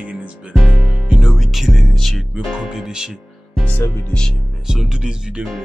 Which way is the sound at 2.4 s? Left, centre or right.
Centre.